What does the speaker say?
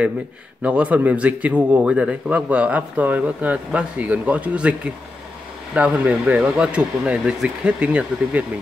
Ấy, nó có phần mềm dịch trên Google bây giờ đấy. Các bác vào App Store, bác chỉ cần gõ chữ dịch đi, download phần mềm về, bác chụp con này dịch hết tiếng Nhật ra tiếng Việt mình.